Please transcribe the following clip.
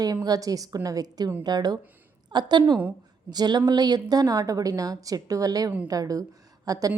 ఆశ్రయంగా చేసుకున్న వ్యక్తి ఉంటాడో అతను జలముల యొద్ద నాటబడిన చెట్టు వలె ఉంటాడు. అతని.